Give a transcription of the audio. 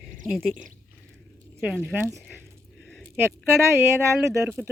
ఇది చూడండి ఫ్రెండ్స్, ఎక్కడ ఏ రాళ్ళు దొరుకుతూ.